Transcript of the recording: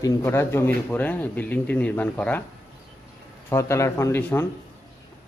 3 কড়া জমির উপরে বিল্ডিংটি নির্মাণ করা, ছতলার ফাউন্ডেশন।